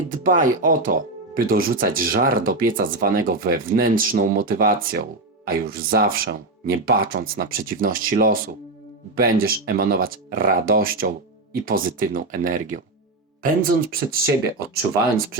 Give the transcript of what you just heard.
Dbaj o to, by dorzucać żar do pieca zwanego wewnętrzną motywacją, a już zawsze, nie bacząc na przeciwności losu, będziesz emanować radością i pozytywną energią. Pędząc przed siebie, odczuwając przy